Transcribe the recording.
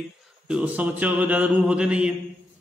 तो उस समुच्चय को ज़्यादा रूल होते नहीं है।